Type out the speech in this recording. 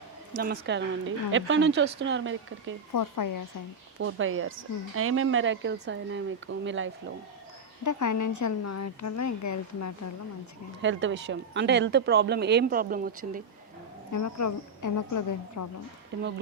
నమస్కారం అండి. ఎప్పటి నుంచి వస్తున్నారు మీరు ఇక్కడికి? 4-5 ఇయర్స్ అయింది. 4-5 ఇయర్స్. ఏమేమి మెరాకిల్స్ అయినాయి మీకు మీ లైఫ్లో? అంటే ఫైనాన్షియల్ మ్యాటర్లో, ఇంకా హెల్త్ మ్యాటర్లో మంచిగా. హెల్త్ విషయం అంటే హెల్త్ ప్రాబ్లం, ఏం ప్రాబ్లం వచ్చింది? Haemoglobin problem.